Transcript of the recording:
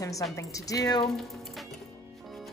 Him something to do.